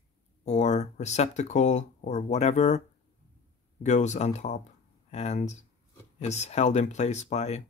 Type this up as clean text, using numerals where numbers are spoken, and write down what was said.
or receptacle or whatever goes on top and is held in place by